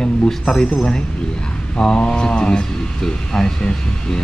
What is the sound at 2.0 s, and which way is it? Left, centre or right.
Speech, left.